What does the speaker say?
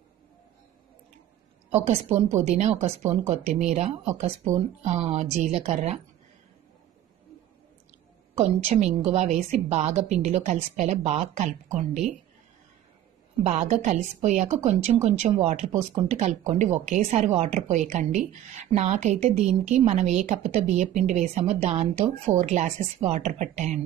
ఒక స్పూన్ పుదీనా, ఒక స్పూన్ కొత్తిమీర, ఒక స్పూన్ జీలకర్ర, కొంచెం ఇంగువ వేసి బాగా పిండిలో కలిసిపోయేలా బాగా కలుపుకోండి. బాగా కలిసిపోయాక కొంచెం కొంచెం వాటర్ పోసుకుంటూ కలుపుకోండి. ఒకేసారి వాటర్ పోయకండి. నాకైతే దీనికి మనం ఏ కప్పుతో బియ్య పిండి వేసామో దాంతో 4 గ్లాసెస్ వాటర్ పట్టాయండి.